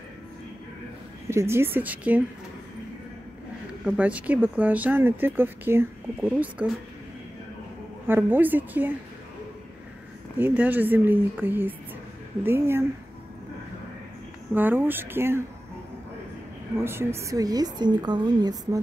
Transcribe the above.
Редисочки, кабачки, баклажаны, тыковки, кукурузка, арбузики. И даже земляника есть. Дыня, горошки. В общем, все есть и никого нет.